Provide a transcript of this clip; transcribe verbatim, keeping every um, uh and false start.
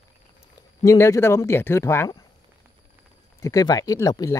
Nhưng nếu chúng ta bấm tỉa thưa thoáng thì cây vải ít lộc ít lá.